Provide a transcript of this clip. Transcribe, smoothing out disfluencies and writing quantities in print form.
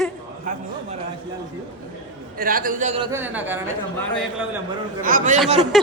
એ રાતે ઉજાગરો થયો ને એના કારણે. મારો એકલા ઓલા મરણ. આ ભાઈ અમારો.